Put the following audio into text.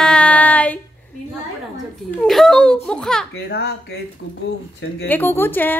Bye. Go, mukha. 给他，给姑姑钱，给姑姑钱。